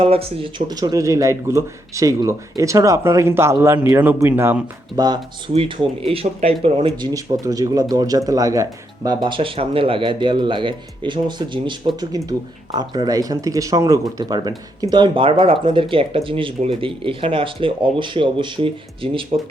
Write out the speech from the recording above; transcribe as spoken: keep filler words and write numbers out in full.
ভালো লাগছে যে ছোটো ছোটো যে লাইটগুলো সেইগুলো। এছাড়াও আপনারা কিন্তু আল্লাহর নিরানব্বই নাম বা সুইট হোম এইসব টাইপের অনেক জিনিসপত্র যেগুলো দরজাতে লাগায় বা বাসার সামনে লাগায়, দেয়ালে লাগায়, এই সমস্ত জিনিসপত্র কিন্তু আপনারা এখান থেকে সংগ্রহ করতে পারবেন। কিন্তু আমি বারবার আপনাদেরকে একটা জিনিস বলে দিই, এখানে আসলে অবশ্যই অবশ্যই জিনিসপত্র।